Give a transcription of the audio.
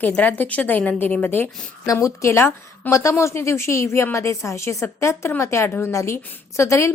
केंद्राध्यक्ष दैनंदिनीमध्ये नमूद केला. मतमोजणी दिवशी ईव्हीएममध्ये 677 मते आढळून आली. सदरील.